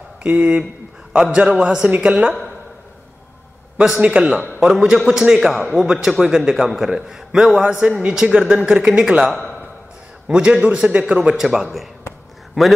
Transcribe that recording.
कि अब जरा वहां से निकलना, बस निकलना, और मुझे कुछ नहीं कहा, वो बच्चे कोई गंदे काम कर रहे। मैं वहां से नीचे गर्दन करके निकला, मुझे दूर से देखकर वो बच्चे भाग गए। मैंने।